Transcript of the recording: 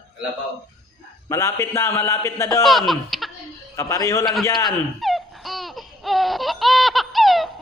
Kalabaw. Malapit na doon. Kapareho lang dyan.